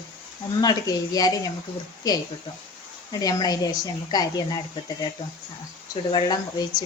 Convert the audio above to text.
ഒന്നായിട്ട് കഴുകിയാൽ നമുക്ക് വൃത്തിയായി കിട്ടും. എന്നിട്ട് നമ്മൾ അതിന്റെ ശേഷം നമുക്ക് അരി ഒന്ന് അടുപ്പത്തിടാം കേട്ടോ. ചുടുവെള്ളം ഒഴിച്ച്.